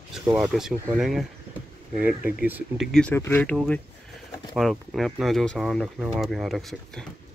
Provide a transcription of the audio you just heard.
इसको वापस यूँ खोलेंगे, ये डिग्गी सेपरेट हो गई और अपने अपना जो सामान रखना है वो आप यहाँ रख सकते हैं।